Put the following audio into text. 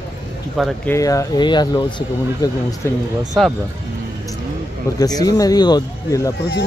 Y para que ella se comunique con usted en WhatsApp. Porque sí me dijo, y la próxima.